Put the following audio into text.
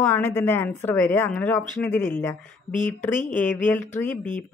ആണ് ഇതിന്റെ ആൻസർ വരിക. അങ്ങനെ ഒരു option ഇതിലില്ല. B tree, AVL tree, B.